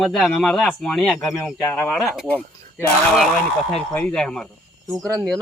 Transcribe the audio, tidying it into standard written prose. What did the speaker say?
મજા ને અમારે આ પાણી આ ગમે ઓમ ચારા વાળા, ઓમ ચારા વાળવાની પથારી ફરી જાય અમારે તો. છોકરાને મેલો.